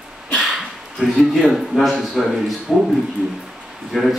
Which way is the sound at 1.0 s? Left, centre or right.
Centre.